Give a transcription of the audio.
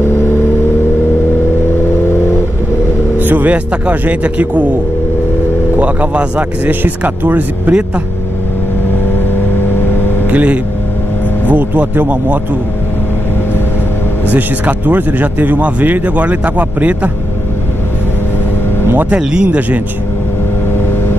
Silvestre tá com a gente aqui com a Kawasaki ZX-14 preta, que ele voltou a ter uma moto ZX-14, ele já teve uma verde, agora ele tá com a preta. A moto é linda, gente.